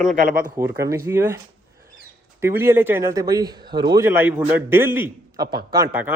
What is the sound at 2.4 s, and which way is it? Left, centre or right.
Speech, centre.